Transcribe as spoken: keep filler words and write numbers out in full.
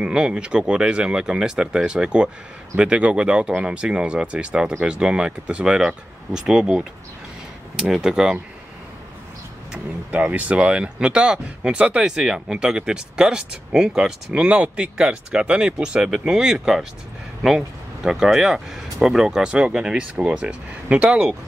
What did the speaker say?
Nu, viņš kaut ko reizēm laikam nestartējis vai ko, bet te kaut kāda autonoma signalizācija stāv, tā kā es domāju, ka tas vairāk uz to būtu. Tā kā tā visa vaina. Nu tā, un sataisījām, un tagad ir karsts un karsts. Nu, nav tik karsts kā tanī pusē, bet nu ir karsts. Nu, tā kā jā, pabraukās vēl gan jau izskalosies. Nu tālūk.